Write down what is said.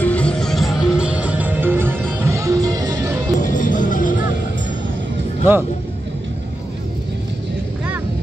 हाँ।